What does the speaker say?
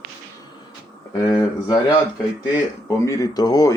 Зарядка йти по мірі того,